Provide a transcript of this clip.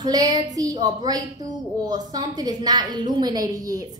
Clarity or breakthrough or something is not illuminated yet.